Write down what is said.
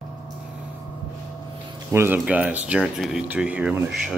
What is up, guys? Jared333 here. I'm going to show